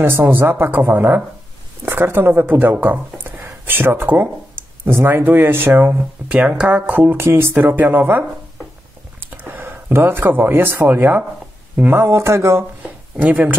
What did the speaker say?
Są zapakowane w kartonowe pudełko. W środku znajduje się pianka, kulki styropianowe. Dodatkowo jest folia. Mało tego, nie wiem, czy